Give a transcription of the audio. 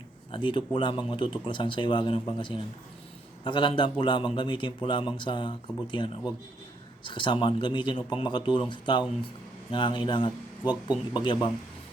Na dito po lamang matutuklasan sa Hiwaga ng Pangasinan. Pakatandaan po lamang, gamitin po lamang sa kabutihan, huwag sa kasamaan. Gamitin upang makatulong sa taong nangangailangan at huwag pong ipagyabang.